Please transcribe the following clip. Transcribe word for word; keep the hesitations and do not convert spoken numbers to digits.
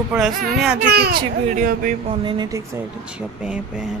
ପଳେଇ ଆସିଲିଣି। ଆଜି କିଛି ଭିଡ଼ିଓ ବି ବନେଇନି ଠିକ୍ ସେ। ଏଠି ଝିଅ ପେଁ ପେଁ।